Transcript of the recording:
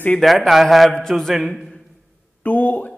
See that I have chosen two